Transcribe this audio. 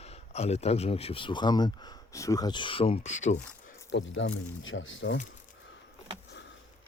Ale także jak się wsłuchamy, słychać szum pszczół. Poddamy im ciasto.